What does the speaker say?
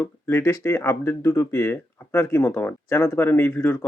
Latest এই update দুটো পেয়ে আপনার কি মতামত জানাতে পারেন এই ভিডিওর।